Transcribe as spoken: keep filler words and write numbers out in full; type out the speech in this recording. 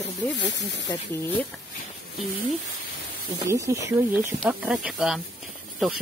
Рублей восемьдесят копеек. И здесь еще есть окорочка.